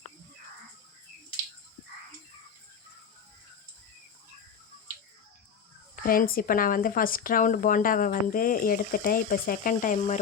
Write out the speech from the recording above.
Friends, இப்போ நான் வந்து ஃபஸ்ட் ரவுண்ட் போண்டாவை வந்து எடுத்துட்டேன். இப்போ செகண்ட் டைம்.